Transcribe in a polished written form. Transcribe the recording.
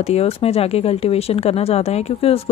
है उसमें जाके कल्टीवेशन करना चाहते हैं, क्योंकि उस